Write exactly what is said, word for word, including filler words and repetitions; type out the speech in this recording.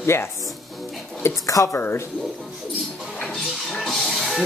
Yes. It's covered.